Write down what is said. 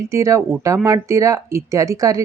ಊಟ ಮಾಡ್ತೀರಾ ಇತ್ಯಾದಿ ಕಾರ್ಯ.